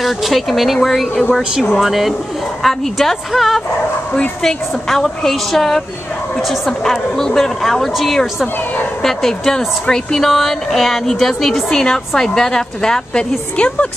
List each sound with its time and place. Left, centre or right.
0.0 s a woman's voice: centre